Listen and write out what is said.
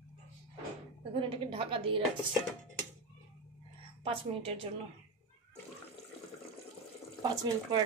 এখন এটাকে ঢাকা দিয়ে রাখছি 5 মিনিটের জন্য। 5 মিনিট পর।